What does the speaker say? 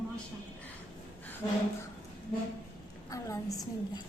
মশা। আল্লাহ, বিসমিল্লাহ।